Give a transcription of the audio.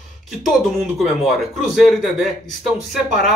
Que todo mundo comemora. Cruzeiro e Dedé estão separados.